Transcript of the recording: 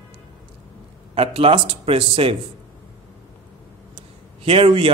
At last, press save. Here we